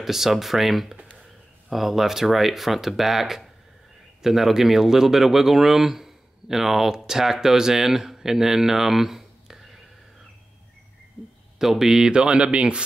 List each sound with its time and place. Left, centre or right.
0.0 s speech: centre
11.5 s speech: centre; by 12.8 s right